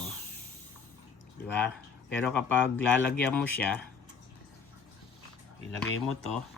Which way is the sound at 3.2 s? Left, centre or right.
Centre.